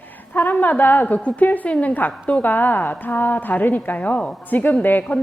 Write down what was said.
사람마다 그 굽힐 수 있는 각도가 다 다르니까요. 지금 내